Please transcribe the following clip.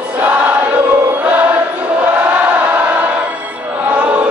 Selalu berjuang.